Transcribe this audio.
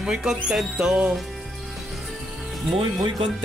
Muy contento. Muy, muy contento.